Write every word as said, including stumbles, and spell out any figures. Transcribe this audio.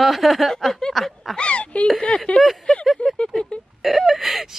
Here you go.